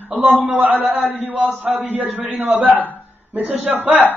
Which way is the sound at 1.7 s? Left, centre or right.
Right.